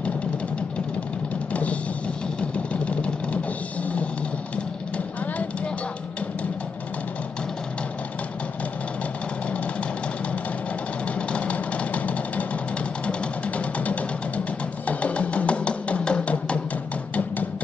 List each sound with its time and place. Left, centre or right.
1.5 s music: left
2.7 s vehicle: left
11.1 s music: left